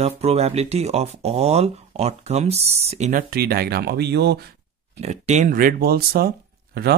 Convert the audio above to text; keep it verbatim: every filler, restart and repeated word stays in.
The probability of all outcomes in a tree diagram. अब यो ten red balls छ र।